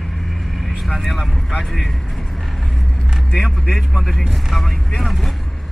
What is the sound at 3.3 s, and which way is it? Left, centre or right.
Speech, centre.